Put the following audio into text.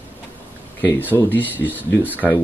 Okay, so this is Luke Skywalker.